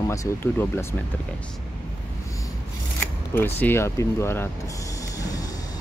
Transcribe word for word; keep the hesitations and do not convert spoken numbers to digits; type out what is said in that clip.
Masih utuh dua belas meter guys. Besi Alpim dua ratus.